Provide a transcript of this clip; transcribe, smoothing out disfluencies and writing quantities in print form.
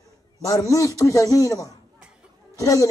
Mar mis kuisa hinma. Chira.